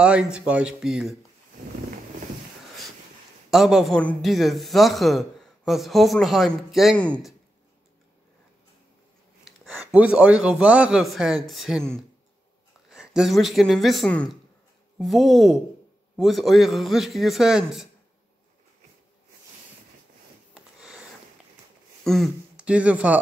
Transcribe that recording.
Vereinsbeispiel. Aber von dieser Sache, was Hoffenheim denkt, wo ist eure wahre Fans hin? Das will ich gerne wissen. Wo? Wo ist eure richtige Fans? Diese